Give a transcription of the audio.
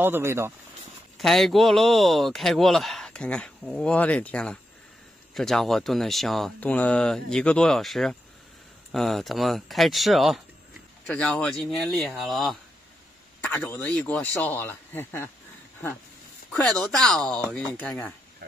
的味道。开锅喽，开锅了，看看，我的天呐，这家伙炖的香，炖了1个多小时。咱们开吃啊！这家伙今天厉害了啊，大肘子一锅烧好了，块头大哦，我给你看看。